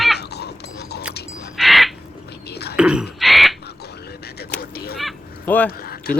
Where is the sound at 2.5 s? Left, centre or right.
Left.